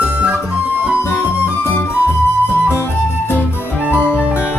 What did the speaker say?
(no speech)